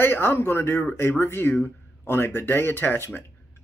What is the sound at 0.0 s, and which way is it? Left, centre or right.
Speech, left.